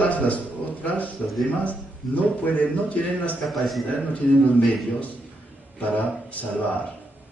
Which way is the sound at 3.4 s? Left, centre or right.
Centre.